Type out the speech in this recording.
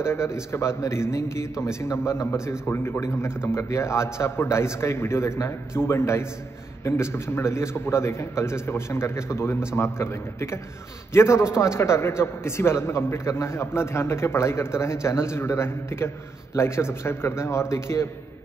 अगर इसके बाद में रीजनिंग की तो missing number, number series, coding decoding हमने खत्म कर दिया है। आज से आपको डाइस का एक वीडियो देखना है, cube and dice, link description में डली है, इसको पूरा देखें। कल से इसके क्वेश्चन करके इसको 2 दिन में समाप्त कर देंगे, ठीक है। ये था दोस्तों आज का टारगेट जो आपको किसी भी हालत में कंप्लीट करना है। अपना ध्यान रखें, पढ़ाई करते रहें, चैनल से जुड़े रहें, ठीक है। Like share subscribe कर दें। और देखिए।